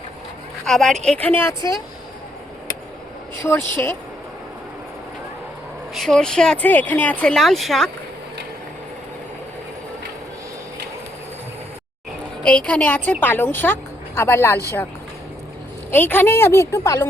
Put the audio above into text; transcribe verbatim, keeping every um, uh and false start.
আবার এখানে আছে সর্ষে, সর্ষে আছে, এখানে আছে লাল শাক, এইখানে আছে পালং শাক, আবার লাল শাক। এইখানেই আমি একটু পালং।